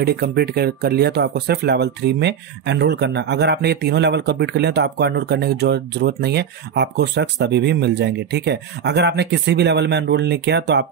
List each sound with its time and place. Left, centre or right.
0.0 s speech: right